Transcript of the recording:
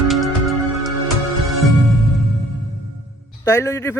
તો hello YouTube.